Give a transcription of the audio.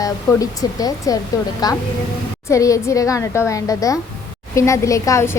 പൊടിച്ചിട്ട് ചേർത്ത് കൊടുക്കാം. ചെറിയ ജീരകമാണ് കേട്ടോ വേണ്ടത്. പിന്നെ അതിലേക്ക് ആവശ്യം.